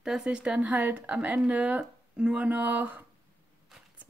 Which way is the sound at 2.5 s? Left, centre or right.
Right.